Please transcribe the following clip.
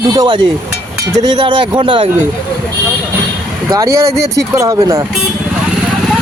2টো বাজে, যেতে যেতে আরও 1 ঘন্টা লাগবে। গাড়ি আর একদিকে ঠিক করা হবে না।